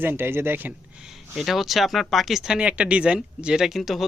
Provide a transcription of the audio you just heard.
ডিজাইনটা এই যে দেখেন, এটা হচ্ছে আপনার পাকিস্তানি একটা ডিজাইন, যেটা কিন্তু।